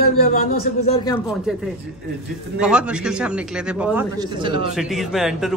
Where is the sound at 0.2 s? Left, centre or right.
Left.